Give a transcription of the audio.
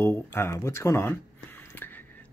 What's going on?